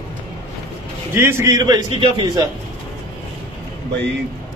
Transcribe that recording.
जी सगीर भाई, इसकी क्या फीस है? भाई।